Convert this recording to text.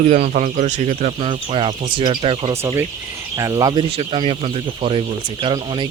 লালন পালন করেন সেক্ষেত্রে আপনার 25,000 টাকা খরচ হবে। লাভের হিসাবটা আমি আপনাদেরকে পরেই বলছি, কারণ অনেক।